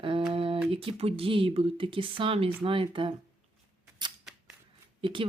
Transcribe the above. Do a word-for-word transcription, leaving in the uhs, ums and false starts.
Які події будуть такі самі, знаєте, які.